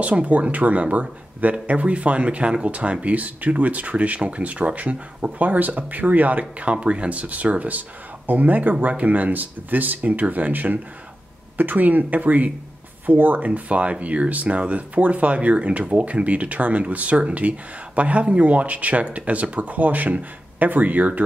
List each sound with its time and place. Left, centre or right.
0.0 s speech: right
13.5 s speech: right